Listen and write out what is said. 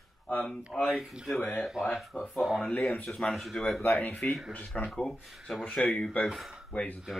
I can do it, but I have to put a foot on, and Liam's just managed to do it without any feet, which is kind of cool. So we'll show you both ways of doing it.